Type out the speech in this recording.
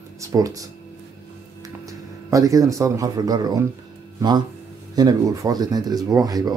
Sports. بعد كده نستخدم حرف الجر on مع، هنا بيقول في عطلة نهاية الأسبوع هيبقى.